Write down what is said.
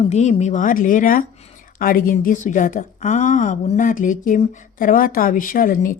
ఉంది, మీ వారు లేరా? అడిగింది సుజాత. ఉన్నారు లేకేం, తర్వాత ఆ విషయాలన్నీ.